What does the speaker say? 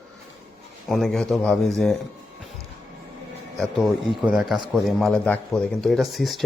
অনেকে হয়তো ভাবে যে এত ই করে কাজ করে মালে দাগ পড়ে, কিন্তু এটা সিস্টেম।